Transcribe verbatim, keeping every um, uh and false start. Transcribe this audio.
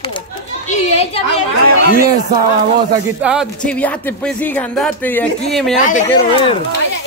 Y ella había dicho. Y esa babosa aquí. Ah, chiviate, pues, hija, andate de aquí, mira, te quiero ver.